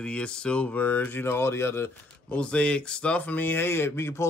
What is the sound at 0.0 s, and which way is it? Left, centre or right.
Speech, centre.